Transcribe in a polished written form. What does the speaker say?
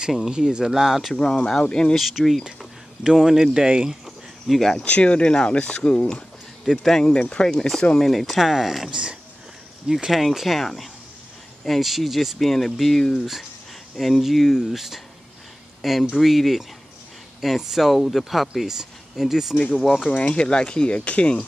He is allowed to roam out in the street during the day. You got children out of school. The thing been pregnant so many times, you can't count it. And she just being abused and used and breeded and sold the puppies. And this nigga walk around here like he a king.